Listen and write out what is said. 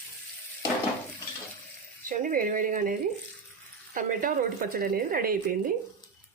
చూడండి, వేడివేడిగా అనేది టమాటా రోటి పచ్చడి అనేది రెడీ అయిపోయింది.